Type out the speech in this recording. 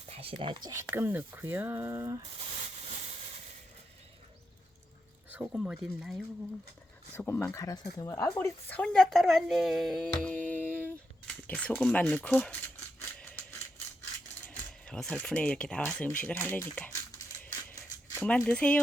다시다 조금 넣고요. 소금 어딨나요? 소금만 갈아서 넣으면, 아, 우리 손자 따로 왔네. 이렇게 소금만 넣고 어설픈에 이렇게 나와서 음식을 하려니까 그만 드세요.